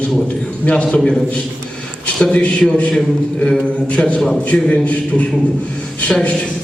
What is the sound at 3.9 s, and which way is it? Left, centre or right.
A man's voice, left.